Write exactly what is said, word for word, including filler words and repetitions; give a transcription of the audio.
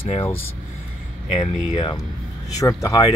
Snails and the um, shrimp to hide.